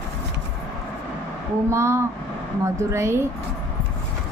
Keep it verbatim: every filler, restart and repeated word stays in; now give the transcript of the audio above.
Uma Madurai.